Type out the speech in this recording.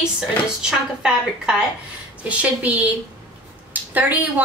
Or this chunk of fabric cut. It should be 31.